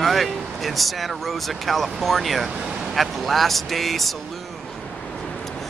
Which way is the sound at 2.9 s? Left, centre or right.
Centre.